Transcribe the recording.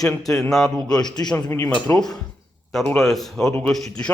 Cięty na długość 1000 mm. Ta rura jest o długości 1000.